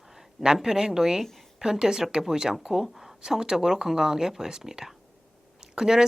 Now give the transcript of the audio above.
남편의 행동이 변태스럽게 보이지 않고 성적으로 건강하게 보였습니다. 그녀는